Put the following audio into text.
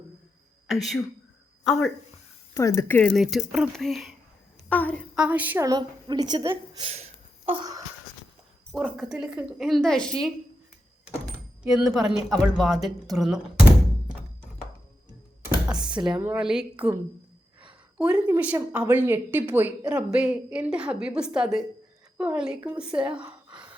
ഐഷു. അവൾ പതുക്കെ എഴുന്നേറ്റു. റബ്ബേ, ആര്? ആശയാണോ വിളിച്ചത്? ഓ, ഉറക്കത്തിൽ എന്താ ആഷി എന്ന് പറഞ്ഞ് അവൾ വാതിൽ തുറന്നു. അസ്സലാമു അലൈക്കും. ഒരു നിമിഷം അവൾ ഞെട്ടിപ്പോയി. റബ്ബേ, എന്റെ ഹബീബ് ഉസ്താദ്. വഅലൈക്കും അസ്സലാം.